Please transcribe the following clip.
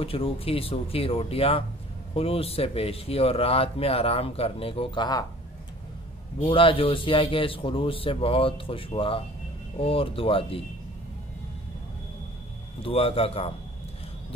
कुछ रूखी सूखी रोटियां खुलूस से पेश की और रात में आराम करने को कहा। बूढ़ा जोसिया के इस खुलूस से बहुत खुश हुआ और दुआ दी। दुआ का काम।